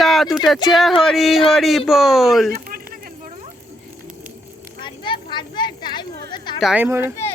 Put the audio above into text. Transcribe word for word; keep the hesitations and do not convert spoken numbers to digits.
চাঁদ উঠেছে, হরি হরি বল। ফাটবে ফাটবে, টাইম হবে। টাইম হলে।